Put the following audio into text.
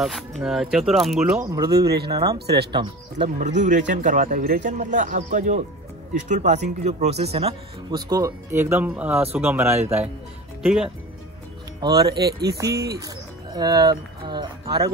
चतुर अंगुलो मृदु विरेचना नाम श्रेष्ठम, मतलब मृदु विरेचन करवाता है। विरेचन मतलब आपका जो स्टूल पासिंग की जो प्रोसेस है ना उसको एकदम सुगम बना देता है, ठीक है। और इसी आरग।